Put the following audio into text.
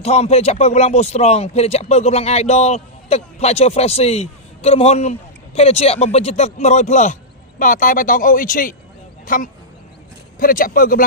ធំភេសជ្ជៈពើកម្លាំងបូស្រងភេសជ្ជៈពើកម្លាំង Idol ទឹកផ្លែឈើ Freshie ក្រុមហ៊ុនភេសជ្ជៈបំពេញជាតិទឹក100 plus បាទតែបៃតងអូអ៊ីឈីធ្វើភេសជ្ជៈពើកម្លាំង។